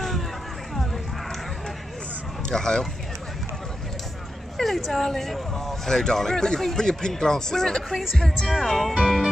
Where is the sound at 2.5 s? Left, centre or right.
Centre.